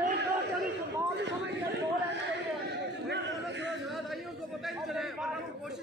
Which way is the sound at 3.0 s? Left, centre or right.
Right.